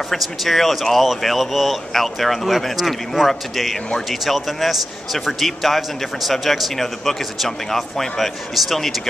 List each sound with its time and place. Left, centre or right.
0.1 s speech: centre